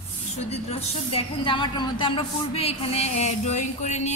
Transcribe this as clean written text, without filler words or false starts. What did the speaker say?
শুধু দর্শক দেখেন, জামাটার মধ্যে আমরা পূর্বে এখানে ড্রয়িং করে নিয়ে।